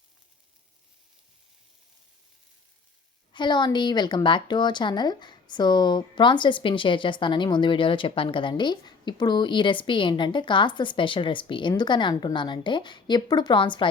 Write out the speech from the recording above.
Hello అండి, welcome back to our channel. So prawns రెసిపీని share చేస్తానని ముందు వీడియోలో చెప్పాను కదండి. ఇప్పుడు ఈ రెసిపీ ఏంటంటే కాస్త స్పెషల్ రెసిపీ. ఎందుకని అంటున్నానంటే ఎప్పుడు ప్రాన్స్ ఫ్రై